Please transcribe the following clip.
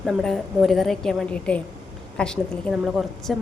നമ്മുടെ മോരുകറി വയ്ക്കാൻ വേണ്ടിയിട്ടേ കഷ്ണത്തിലേക്ക് നമ്മൾ കുറച്ച്